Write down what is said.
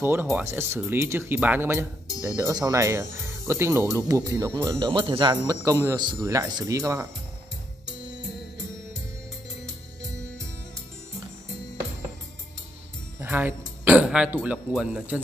Số họ sẽ xử lý trước khi bán các bác nhé, để đỡ sau này có tiếng nổ lụp bụp thì nó cũng đỡ mất thời gian, mất công gửi lại xử lý các bác ạ. Hai tụ lọc nguồn chân.